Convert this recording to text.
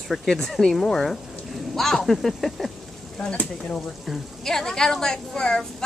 For kids anymore, huh? Wow. Kind of taken over. Yeah, they got them like for.